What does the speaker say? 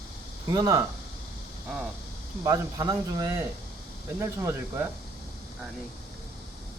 동현아, 어. 좀 맞으면 반항 좀 해. 맨날 쳐맞을 거야? 아니.